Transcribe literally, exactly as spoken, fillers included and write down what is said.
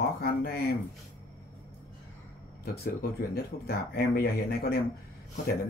Khó khăn đó em. Thực sự câu chuyện rất phức tạp. Em bây giờ hiện nay có đem có thể là.